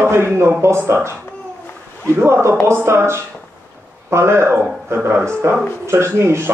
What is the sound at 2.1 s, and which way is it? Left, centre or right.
Speech, right.